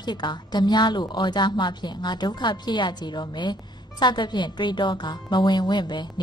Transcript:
ဖြစ်ကာဓမြလို့အော်ကြမှဖြင့် ငါဒုက္ခဖြစ်ရကြတော့မယ် စသဖြင့်တွေးတောကာ မဝင်ဝင့်ပဲနေ။